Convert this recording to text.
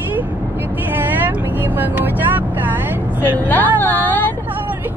UTM ingin mengucapkan Selamat Hari.